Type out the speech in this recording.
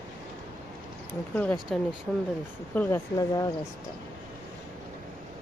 ফুল গাছটা অনেক সুন্দর হয়েছে, ফুল গাছ না যাওয়া গাছটা।